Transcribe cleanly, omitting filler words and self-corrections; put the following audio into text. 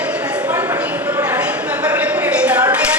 Respond பண்ணிட்டு இருக்கக்கூடிய அனைத்து மெம்பர்களுக்கும் என்னுடைய தாழ்மையான.